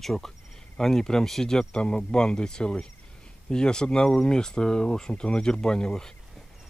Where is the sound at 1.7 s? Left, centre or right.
Centre.